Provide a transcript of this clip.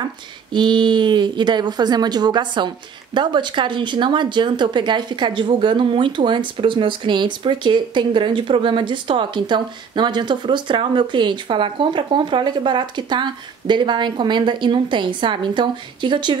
E daí eu vou fazer uma divulgação. Da O Boticário, gente, não adianta eu pegar e ficar divulgando muito antes para os meus clientes, porque tem grande problema de estoque. Então, não adianta eu frustrar o meu cliente, falar, compra, compra, olha que barato que tá, daí ele vai lá e encomenda e não tem, sabe? Então, o que que eu tive